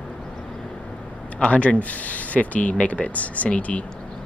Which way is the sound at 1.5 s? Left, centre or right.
Left.